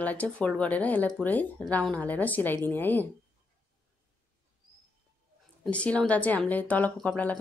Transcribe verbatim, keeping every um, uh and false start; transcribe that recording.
चाहिँ फोल्ड गरेर यसलाई पुरै राउन्ड हालेर सिलाइदिने है। अनि सिलाउँदा चाहिँ हामीले तलको कपडालाई।